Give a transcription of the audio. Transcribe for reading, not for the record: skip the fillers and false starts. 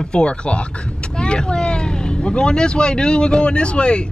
4 o'clock. That way. We're going this way, dude. We're going this way.